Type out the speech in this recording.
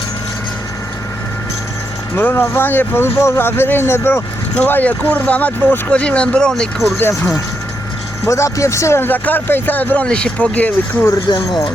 Bronowanie po zbożu awaryjne bronowanie, kurwa mać, bo uszkodziłem brony, kurde. Bo zapieprzyłem za karpę i całe brony się pogięły, kurde.